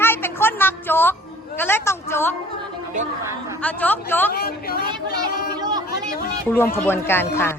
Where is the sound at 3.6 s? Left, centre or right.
Centre.